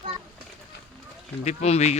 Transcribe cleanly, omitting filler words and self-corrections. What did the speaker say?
Hindi po.